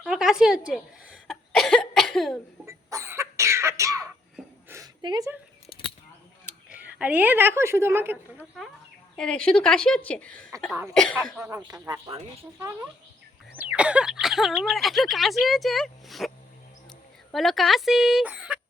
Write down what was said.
আমার কাশি হচ্ছে, দেখেছো? আর এ দেখো শুধু আমাকে, শুধু কাশি হচ্ছে। আমার এত কাশি হয়েছে, বলো কাশি।